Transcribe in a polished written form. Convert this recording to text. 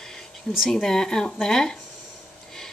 You can see there, out there.